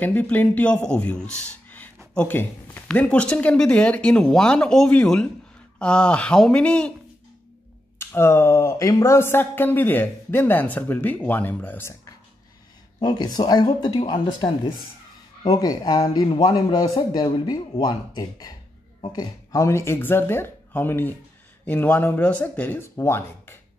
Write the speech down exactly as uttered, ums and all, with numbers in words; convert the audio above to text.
Can be plenty of ovules. Okay, then question can be there, in one ovule, uh, how many uh, embryo sac can be there? Then the answer will be one embryo sac. Okay, so I hope that you understand this. Okay, and in one embryo sac there will be one egg. Okay, how many eggs are there? How many in one embryo sac? There is one egg.